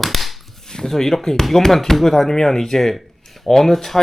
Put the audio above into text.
그래서 이렇게 이것만 들고 다니면 이제 어느 차.